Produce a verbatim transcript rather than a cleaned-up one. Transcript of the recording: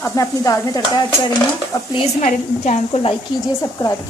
अब मैं अपनी दाल में तड़का ऐड कर रही हूँ। अब प्लीज़ हमारे चैनल को लाइक कीजिए, सब्सक्राइब।